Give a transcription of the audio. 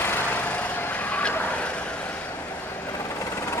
(no speech)